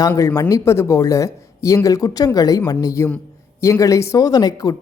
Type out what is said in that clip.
நாங்கள் மன்னிப்பது போல எங்கள் குற்றங்களை மன்னியும். எங்களை சோதனைக்கு.